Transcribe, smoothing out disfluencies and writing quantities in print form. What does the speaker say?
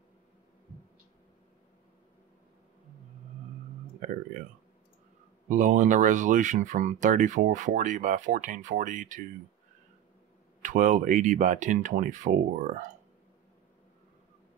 There we go. Lowering the resolution from 3440 by 1440 to 1280 by 1024.